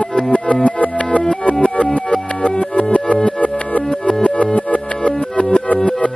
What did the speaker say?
(no speech)